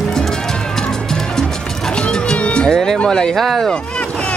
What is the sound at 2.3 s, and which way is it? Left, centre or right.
Music, left.